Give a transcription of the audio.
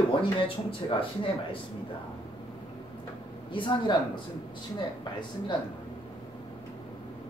원인의 총체가 신의 말씀이다. 이상이라는 것은 신의 말씀이라는 거예요.